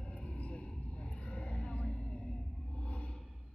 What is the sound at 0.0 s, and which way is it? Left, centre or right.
Vehicle, left.